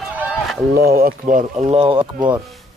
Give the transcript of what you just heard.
الله أكبر، الله أكبر.